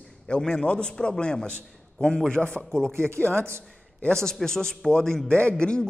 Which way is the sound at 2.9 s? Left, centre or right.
Right.